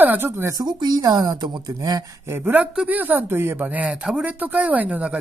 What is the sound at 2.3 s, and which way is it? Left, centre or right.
A woman's voice, right.